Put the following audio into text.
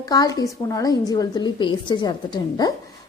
1/4 ടീസ്പൂണോളം ഇഞ്ചി വെളുത്തുള്ളി പേസ്റ്റ് ചേർത്തിട്ടുണ്ട്.